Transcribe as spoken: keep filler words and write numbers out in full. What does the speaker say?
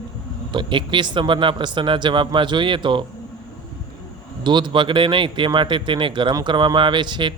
તો એકવીસ નંબરના પ્રશ્નના જવાબમાં જોઈએ તો દૂધ બગડે નહીં તે માટે તેને ગરમ કરવામાં આવે છે.